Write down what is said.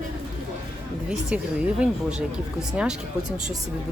200 гривень, боже, які вкусняшки, потім щось собі.